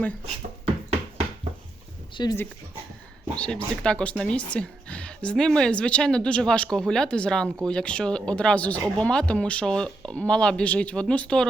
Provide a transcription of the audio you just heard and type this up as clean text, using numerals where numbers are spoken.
Шибздік. Шибздік також на місці. З ними, звичайно, дуже важко гуляти зранку, якщо одразу з обома, тому що мала біжить в одну сторону.